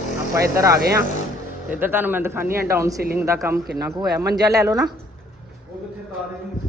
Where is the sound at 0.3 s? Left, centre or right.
Centre.